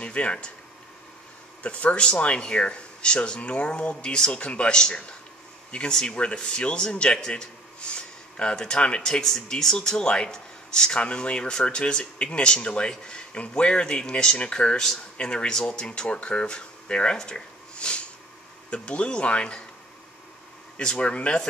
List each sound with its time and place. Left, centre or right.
0.0 s speech: left
1.6 s speech: left
9.2 s speech: centre
20.7 s speech: centre